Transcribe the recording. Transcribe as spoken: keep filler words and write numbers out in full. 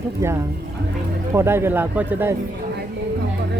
ทุกอย่าง พอได้เวลาก็จะได้